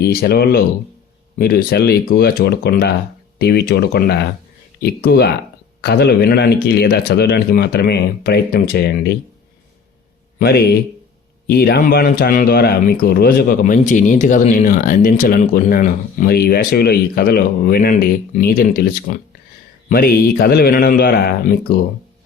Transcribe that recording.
ఈ సెలవుల్లో మీరు సెల్ ఎక్కువగా చూడకుండా, టీవీ చూడకుండా ఎక్కువగా కథలు వినడానికి లేదా చదవడానికి మాత్రమే ప్రయత్నం చేయండి. మరి ఈ రాంబాణం ఛానల్ ద్వారా మీకు రోజుకు ఒక మంచి నీతి కథ నేను అందించాలనుకుంటున్నాను. మరి ఈ వేసవిలో ఈ కథలు వినండి, నీతిని తెలుసుకోండి. మరి ఈ కథలు వినడం ద్వారా మీకు